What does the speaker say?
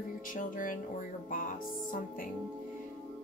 Your children or your boss, something.